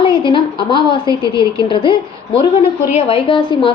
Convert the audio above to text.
நாளைய தினம் அமாவாசை திதி இருக்கின்றது. முருகனுக்குரிய வைகாசி மாச.